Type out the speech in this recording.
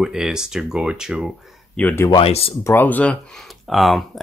Is to go to your device browser.